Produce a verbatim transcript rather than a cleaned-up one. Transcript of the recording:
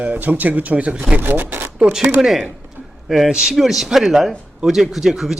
정책의총에서 그렇게 했고 또 최근에 십이월 십팔 일 날 어제 그제 그제.